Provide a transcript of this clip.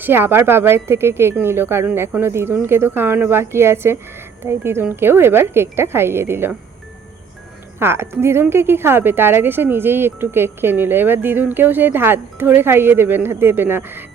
সে আবার বাবাইয়ের থেকে কেক নিল, কারণ এখনও দিদুনকে তো খাওয়ানো বাকি আছে, তাই দিদুনকেও এবার কেকটা খাইয়ে দিল। হ্যাঁ, দিদুনকে কি খাওয়াবে, তার আগে সে নিজেই একটু কেক খেয়ে নিল। এবার দিদুনকেও সে হাত ধরে খাইয়ে দেবে না।